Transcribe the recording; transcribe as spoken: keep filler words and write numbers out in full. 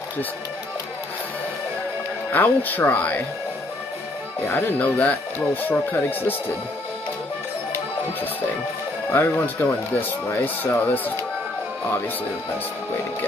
Just... I will try. Yeah, I didn't know that little shortcut existed. Interesting. Well, everyone's going this way, so this is obviously the best way to get.